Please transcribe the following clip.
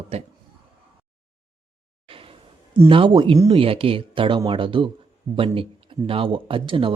ನಾವು ಇನ್ನೂ ಯಾಕೆ ತಡ ಮಾಡೋದು? ಬನ್ನಿ, ನಾವು ಅಜ್ಜನವರ.